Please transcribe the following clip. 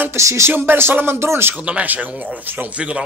Sì, sei un bel salamandrone, secondo me sei un figo da.